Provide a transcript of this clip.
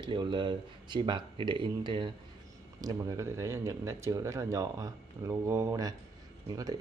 Liệu là xi bạc thì để in thì mọi người có thể thấy là những nét chữ rất là nhỏ, logo này mình có thể.